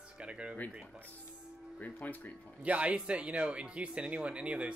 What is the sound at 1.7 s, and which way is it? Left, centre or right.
Speech, left.